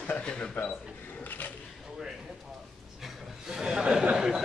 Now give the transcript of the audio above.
In the belt. We're in hip hop.